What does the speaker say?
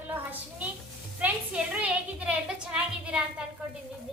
Hello Ashwini. Friends, ಎಲ್ಲರೂ ಹೇಗಿದ್ದೀರಾ? ಎಲ್ಲರೂ ಚೆನ್ನಾಗಿದ್ದೀರಾ ಅಂತ ಅನ್ಕೊಂಡಿದ್ದೀನಿ.